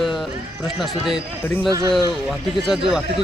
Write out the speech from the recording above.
प्रश्न असू देत, गडहिंग्लज वाहतुकीचा जे वाहतुकी.